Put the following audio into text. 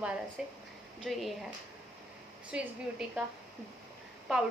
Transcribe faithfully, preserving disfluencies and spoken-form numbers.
दोबारा से, जो ये है स्विस ब्यूटी का पाउडर।